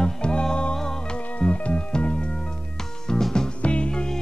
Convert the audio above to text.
Mo.